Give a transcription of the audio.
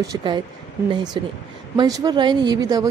शिकायत नहीं सुनी। महेश्वर राय ने यह भी दावा।